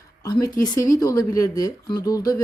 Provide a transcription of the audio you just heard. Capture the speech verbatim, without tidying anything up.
Ahmet Yesevi de olabilirdi. Anadolu'da ve